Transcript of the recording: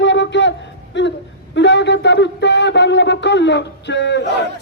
পক্ষে বিধায়কের দাবিতে বাংলা পক্ষ লড়ছে।